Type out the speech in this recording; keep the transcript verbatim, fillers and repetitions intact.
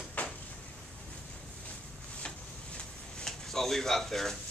So I'll leave that there.